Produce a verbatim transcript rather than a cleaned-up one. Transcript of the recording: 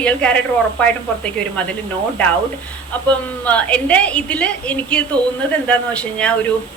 Real character ഉറപ്പായിട്ടും പുറത്തേക്ക് വരും, അതിൽ നോ ഡൗട്ട്. അപ്പം ആ, എന്റെ ഇതിൽ എനിക്ക് തോന്നുന്നത് എന്താണെന്ന് വെച്ച് കഴിഞ്ഞാൽ ഒരു